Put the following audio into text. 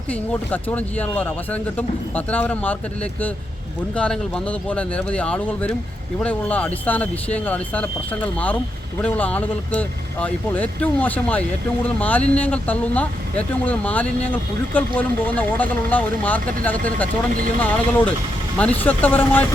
ഇങ്ങോട്ട് കച്ചവടം ചെയ്യാനുള്ള ഒരു അവസരം കിട്ടും. പത്തനാപുരം മാർക്കറ്റിലേക്ക് മുൻകാലങ്ങൾ വന്നതുപോലെ നിരവധി ആളുകൾ വരും. ഇവിടെയുള്ള അടിസ്ഥാന വിഷയങ്ങൾ, അടിസ്ഥാന പ്രശ്നങ്ങൾ മാറും. ഇവിടെയുള്ള ആളുകൾക്ക് ഇപ്പോൾ ഏറ്റവും മോശമായി, ഏറ്റവും കൂടുതൽ മാലിന്യങ്ങൾ തള്ളുന്ന, ഏറ്റവും കൂടുതൽ മാലിന്യങ്ങൾ പുഴുക്കൾ പോലും പോകുന്ന ഓടകളുള്ള ഒരു മാർക്കറ്റിനകത്ത് കച്ചവടം ചെയ്യുന്ന ആളുകളോട് മനുഷ്യത്വപരമായിട്ടുള്ള